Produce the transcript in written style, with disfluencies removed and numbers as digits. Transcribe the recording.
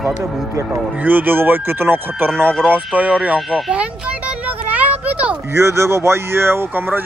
दिखाते हैं भूतिया टावर। ये देखो भाई कितना खतरनाक रास्ता है यार यहाँ का। भयंकर डर लग रहा है यहाँ पे तो। ये देखो भाई ये है वो कमरा।